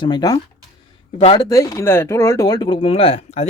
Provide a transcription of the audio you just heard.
பண்ணிட்டோம். இப்போ அடுத்து இந்த 12 வோல்ட் வோல்ட் கொடுப்போம்ல, அதே.